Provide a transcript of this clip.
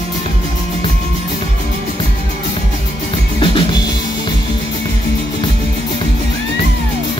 (no speech)